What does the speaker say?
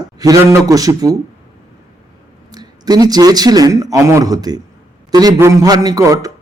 হিরণ্যকশিপু, তিনি চেয়েছিলেন অমর হতে। তিনি ব্রহ্মার নিকট